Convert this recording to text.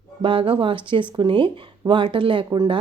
బాగా వాష్ చేసుకుని వాటర్ లేకుండా.